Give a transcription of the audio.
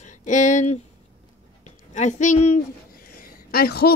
And I hope.